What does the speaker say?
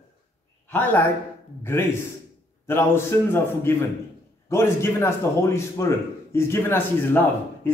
Highlight grace, that our sins are forgiven. God has given us the Holy Spirit. He's given us His love.